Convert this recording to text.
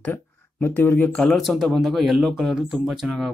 ಮತ್ತು ಇವರಿಗೆ ಕಲರ್ಸ್ ಅಂತ ಬಂದಾಗ ಯೆಲ್ಲೋ ಕಲರು ತುಂಬ ಚೆನ್ನಾಗಿ.